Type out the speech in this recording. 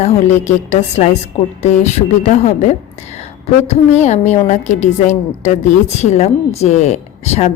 তাহলে কেকটা স্লাইস করতে সুবিধা হবে। প্রথমেই আমি ওনাকে ডিজাইনটা দিয়েছিলাম যে সাদা।